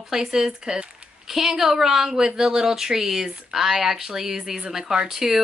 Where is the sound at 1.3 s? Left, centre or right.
Centre.